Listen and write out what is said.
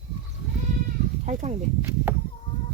हाय चांगले.